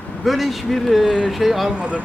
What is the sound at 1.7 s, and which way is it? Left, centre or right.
Speech, right.